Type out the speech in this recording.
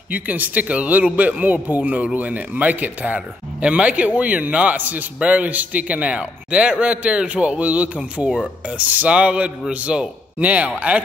You can stick a little bit more pool noodle in it, make it tighter. And make it where your knot's just barely sticking out. That right there is what we're looking for, a solid result. Now, after